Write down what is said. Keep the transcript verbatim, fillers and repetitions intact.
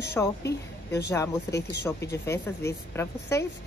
Shopping, eu já mostrei esse shopping diversas vezes pra vocês.